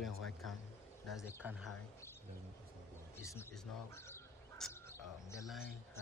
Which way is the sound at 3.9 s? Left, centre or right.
Centre.